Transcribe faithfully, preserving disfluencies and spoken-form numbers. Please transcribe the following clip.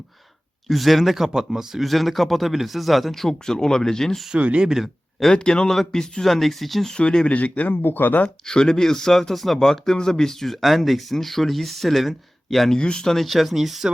Üzerinde kapatması. Üzerinde kapatabilirse zaten çok güzel olabileceğini söyleyebilirim. Evet, genel olarak BIST yüz endeksi için söyleyebileceklerim bu kadar. Şöyle bir ısı haritasına baktığımızda BIST yüz endeksinin şöyle hisselerin, yani yüz tane içerisinde hisse